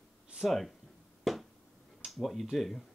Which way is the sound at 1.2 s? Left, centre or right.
Centre.